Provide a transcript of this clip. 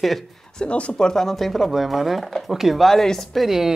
Se não suportar, não tem problema, né? O que vale é a experiência.